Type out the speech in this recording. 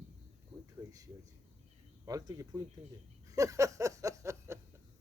포인트가 있어야지. 말뚝이 포인트인 게.